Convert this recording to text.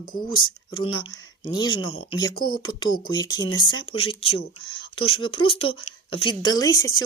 Гус, руна ніжного, м'якого потоку, який несе по життю. Тож ви просто віддалися цьому.